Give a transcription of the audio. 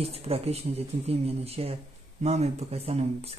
Miejscu praktycznie, że tym filmie się mamy pokazaną.